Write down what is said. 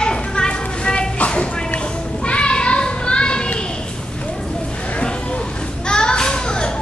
Hey, those are my beads. Oh.